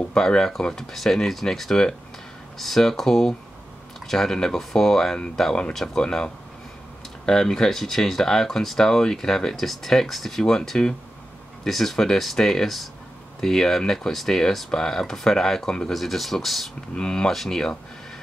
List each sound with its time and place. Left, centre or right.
0.1 s speech: centre
16.9 s speech: centre